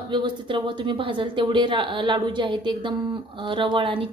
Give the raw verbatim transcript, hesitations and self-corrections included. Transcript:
व्यवस्थित रवा तुम्ही भाजाल तेवढे रा लाडू जे आहेत ते एकदम रवाळ आणि.